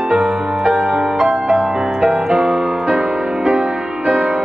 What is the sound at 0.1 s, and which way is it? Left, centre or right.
Music, centre.